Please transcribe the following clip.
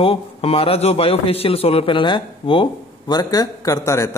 हमारा जो biofacial solar panel है वो वर्क करता रहता है।